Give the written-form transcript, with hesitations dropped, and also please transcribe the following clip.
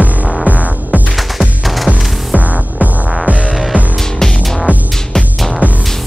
(no speech)